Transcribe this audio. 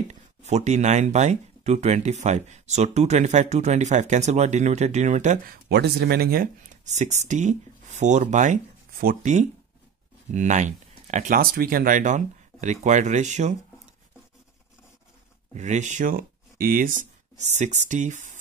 49 by 225. So 225, 225 cancel by denominator, denominator. What is remaining here? 64 by 49. At last we can write down required ratio. Ratio is 64.